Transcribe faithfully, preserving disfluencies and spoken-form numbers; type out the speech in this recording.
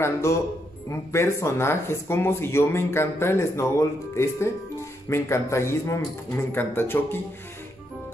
Un personaje, es como si yo me encanta el Snowball este, me encanta Gizmo, me encanta Chucky.